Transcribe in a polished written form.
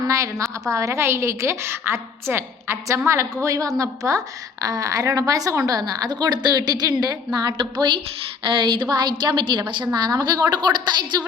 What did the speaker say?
വന്നായിരുന്നു. അപ്പോൾ അവരെ കയ്യിലേക്ക് അച്ഛൻ മലക്ക് പോയി വന്നപ്പോൾ അരവണ പായസം കൊണ്ടുവന്നു. അത് കൊടുത്ത് വിട്ടിട്ടുണ്ട്. നാട്ടിൽ പോയി ഇത് വാങ്ങിക്കാൻ പറ്റിയില്ല. പക്ഷെ നമുക്ക് ഇങ്ങോട്ട് കൊടുത്തയച്ചു.